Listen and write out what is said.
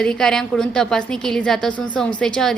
अधिकाऱ्यांकडून तपासणी केली जात असून संस्थेच्या.